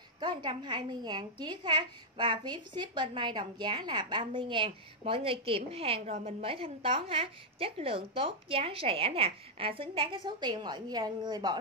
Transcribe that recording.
Có 120.000 chiếc ha. Và phí ship bên Mai đồng giá là 30.000. Mọi người kiểm hàng rồi mình mới thanh toán ha. Chất lượng tốt, giá rẻ nè, xứng đáng cái số tiền mọi người bỏ.